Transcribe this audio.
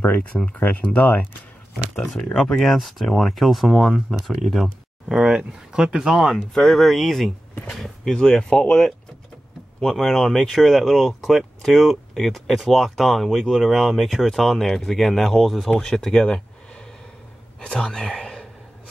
Brakes and crash and die. But if that's what you're up against, you want to kill someone, that's what you do. Alright, clip is on. Very, very easy. Usually I fought with it. Went right on. Make sure that little clip too, it's locked on. Wiggle it around, make sure it's on there, because again, that holds this whole shit together. It's on there.